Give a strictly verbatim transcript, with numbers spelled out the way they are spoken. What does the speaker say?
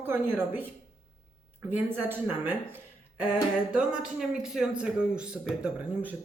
Spokojnie robić, więc zaczynamy. E, do naczynia miksującego już sobie, dobra, nie muszę.